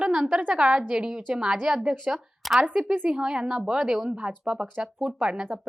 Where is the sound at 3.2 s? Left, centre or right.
Centre.